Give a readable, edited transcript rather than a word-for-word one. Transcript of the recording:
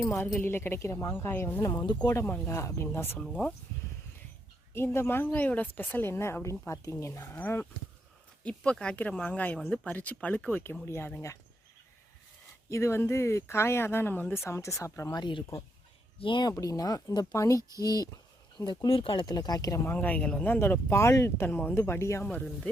மார்கழியில் கிடைக்கிற மாங்காயை வந்து நம்ம வந்து கோடை மாங்காய் அப்படின்னு தான் சொல்லுவோம். இந்த மாங்காயோட ஸ்பெஷல் என்ன அப்படின்னு பார்த்தீங்கன்னா, இப்போ காய்க்கிற மாங்காயை வந்து பறித்து பழுக்க வைக்க முடியாதுங்க. இது வந்து காயாக தான் நம்ம வந்து சமைச்சு சாப்பிட்ற மாதிரி இருக்கும். ஏன் அப்படின்னா, இந்த பனிக்கு இந்த குளிர்காலத்தில் காய்க்கிற மாங்காய்கள் வந்து அதோட பால் தன்மை வந்து வடியாமல் இருந்து.